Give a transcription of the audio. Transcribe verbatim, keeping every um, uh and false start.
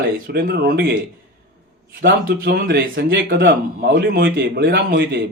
Surendra Rondge, Sudam Tupsamundre, Sanjay Kadam, Mauli Mohite, Baliram Mohite.